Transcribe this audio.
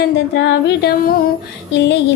அந்த திராவிடமோ இல்லை.